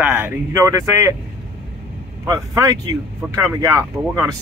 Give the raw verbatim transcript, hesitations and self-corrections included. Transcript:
And you know what they said? Well, thank you for coming out, but we're gonna